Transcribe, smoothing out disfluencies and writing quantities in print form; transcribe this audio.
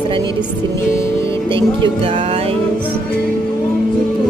Rani di sini. Thank you guys.